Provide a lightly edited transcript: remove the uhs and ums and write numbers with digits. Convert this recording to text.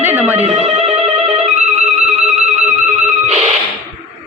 இந்த மாதிரி இருக்கும்.